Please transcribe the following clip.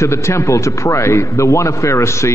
To the temple to pray, the one a Pharisee.